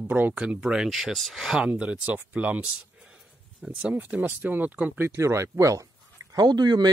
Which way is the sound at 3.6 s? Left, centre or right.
Centre.